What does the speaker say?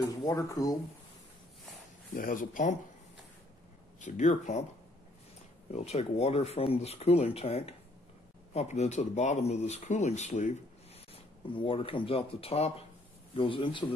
Is water cooled. It has a pump. It's a gear pump. It'll take water from this cooling tank, pump it into the bottom of this cooling sleeve. When the water comes out the top, goes into the